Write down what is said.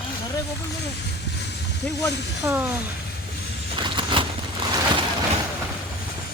हा.